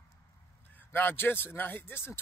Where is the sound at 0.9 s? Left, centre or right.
Left.